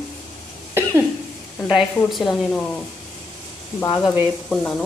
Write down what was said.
Dry fruits ఇలా నేను బాగా వేపుకున్నాను.